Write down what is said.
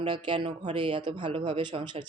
কেন ঘরে এত ভালোভাবে সংসার।